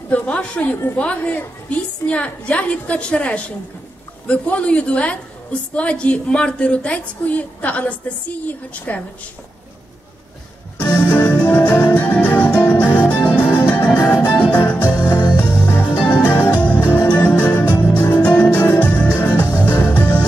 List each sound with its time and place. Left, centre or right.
0.1 s a woman's voice: left
10.8 s music: left